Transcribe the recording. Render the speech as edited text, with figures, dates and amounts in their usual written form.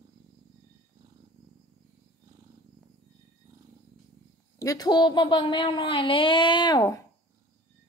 ยูทูบมาเบิ่งแมวน้อยแล้ว